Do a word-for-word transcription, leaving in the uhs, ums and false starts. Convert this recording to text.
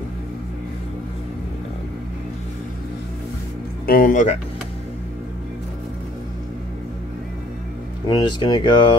Um, okay. I'm just gonna go.